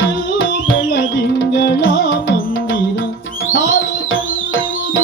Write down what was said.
ಬೆಳದಿಂಗಳ ಮಂದಿರ ಹಾಲು ಚೆಲ್ಲಿವುದು.